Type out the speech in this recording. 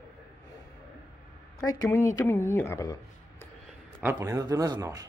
Ay, qué bonito, mi niño. Ah, perdón. Ah, poniéndote unas, no.